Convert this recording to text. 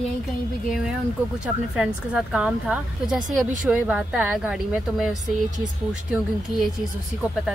यहीं कहीं भी गए हुए हैं, उनको कुछ अपने फ्रेंड्स के साथ काम था। तो जैसे ही अभी शोएब आता है गाड़ी में तो मैं उससे ये चीज़ पूछती हूँ, क्योंकि ये चीज़ उसी को पता।